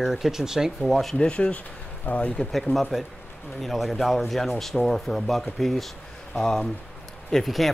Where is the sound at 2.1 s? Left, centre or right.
Left.